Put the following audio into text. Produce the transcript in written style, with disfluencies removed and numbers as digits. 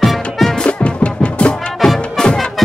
(no speech)